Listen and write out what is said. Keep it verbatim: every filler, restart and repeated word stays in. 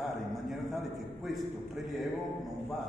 In maniera tale che questo prelievo non vada.